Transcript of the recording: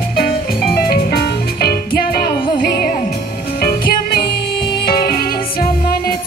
Get out of here, give me some money.